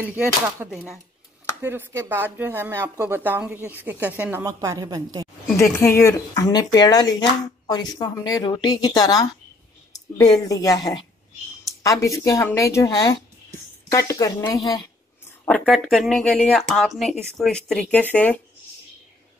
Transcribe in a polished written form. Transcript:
लिए रख देना है। फिर उसके बाद जो है मैं आपको बताऊंगी कि इसके कैसे नमक पारे बनते हैं। देखें, ये हमने पेड़ा लिया और इसको हमने रोटी की तरह बेल दिया है। अब इसके हमने जो है कट करने हैं और कट करने के लिए आपने इसको इस तरीके से।